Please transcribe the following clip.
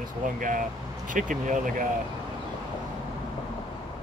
This one guy kicking the other guy.